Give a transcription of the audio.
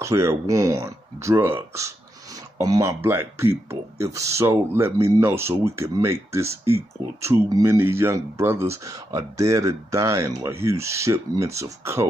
Claire Warren, drugs on my black people? If so, let me know so we can make this equal. Too many young brothers are dead or dying while huge shipments of coke.